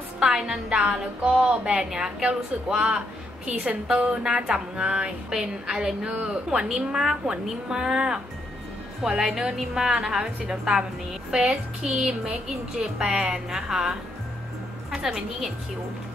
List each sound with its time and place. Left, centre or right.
0.2 s a woman's voice: centre